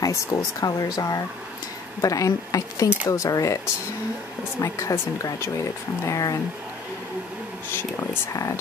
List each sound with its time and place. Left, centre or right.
0.0 s speech: left
4.6 s speech: left
8.3 s speech: left